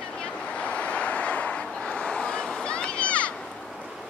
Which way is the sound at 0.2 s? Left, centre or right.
Centre.